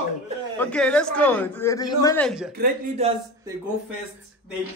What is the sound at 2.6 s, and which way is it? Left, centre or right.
Speech, centre.